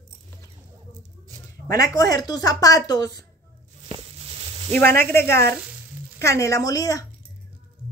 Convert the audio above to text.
Van a coger tus zapatos y van a agregar canela molida.